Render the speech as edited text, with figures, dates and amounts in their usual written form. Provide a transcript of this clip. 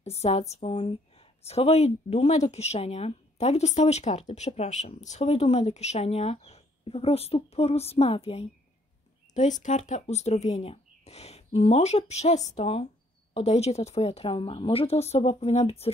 Zadzwoń, schowaj dumę do kieszenia. Tak, dostałeś karty, przepraszam. Schowaj dumę do kieszenia i po prostu porozmawiaj. To jest karta uzdrowienia. Może przez to odejdzie ta twoja trauma. Może ta osoba powinna być